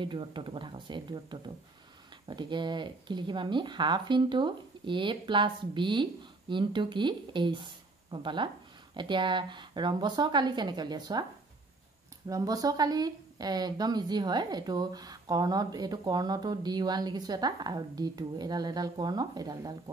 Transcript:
দূৰত্বটোৰ কথা কৈছে, এই দূৰত্বটো। গতিকে কি লিখিম আমি? Half into A plus B into কি? এইচ। গম পালা? এতিয়া ৰম্বছৰ কালি কেনেকৈ উলিয়াই চোৱা। ৰম্বছৰ কালি একদম ইজি হয়। এইটো কৰ্ণটো D1 লিখিছোঁ এটা আৰু D2, এডাল এডাল কৰ্ণ, এডাল এডাল।